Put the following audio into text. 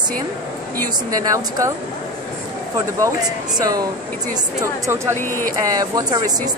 Using the nautical for the boat, so it is totally water resistant.